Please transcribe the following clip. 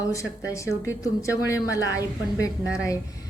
पाहू शकता, शेवटी तुमच्यामुळे मला आयफोन भेटणार आहे.